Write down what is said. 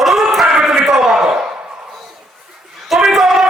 অনুরোধ থাকবে, তুমি তওবা করো, তুমি তওবা।